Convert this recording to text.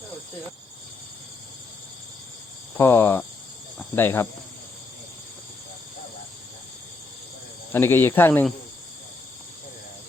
พ่อ ได้ครับ อันนี้ก็อีกทางหนึ่ง